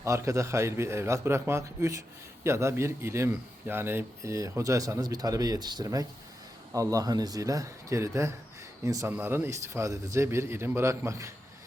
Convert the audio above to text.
Arkada hayırlı bir evlat bırakmak. Üç, ya da bir ilim, yani hocaysanız bir talebe yetiştirmek. Allah'ın izniyle geride insanların istifade edeceği bir ilim bırakmak.